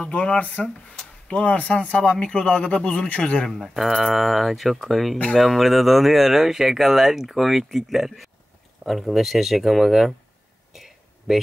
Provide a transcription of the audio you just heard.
Donarsın. Donarsan sabah mikrodalgada buzunu çözerim ben. Aa, çok komik. Ben burada donuyorum. Şakalar, komiklikler. Arkadaşlar şaka maka.